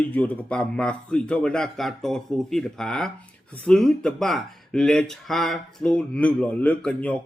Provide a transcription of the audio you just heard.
ယိၤတကပၤမၤဃံးထီၣ်ဝဲဒၣ်ကါတီသိသ့ၣ်တဖၣ် သုတဘၣ်လဲၤဆါသိနုာ်လီၤလၢကညီ